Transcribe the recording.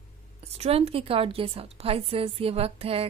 Strength के card के साथ पाइसेस, ये वक्त है।